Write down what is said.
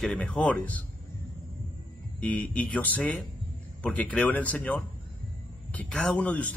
Quiere mejores. Y yo sé, porque creo en el Señor, que cada uno de ustedes